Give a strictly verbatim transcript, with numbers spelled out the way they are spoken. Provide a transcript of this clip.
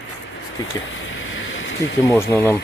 Скільки, скільки можна нам?